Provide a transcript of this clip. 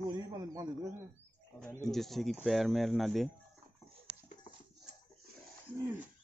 जिससे कि पैर मैर ना दे।